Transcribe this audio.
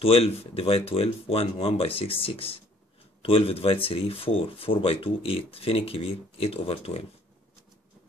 12 divide 12 1، 1 by 6 6. 12 divide 3 4، 4 by 2 8. فين الكبير؟ 8 over 12.